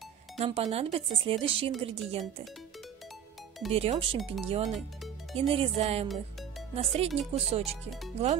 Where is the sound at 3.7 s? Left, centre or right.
Centre.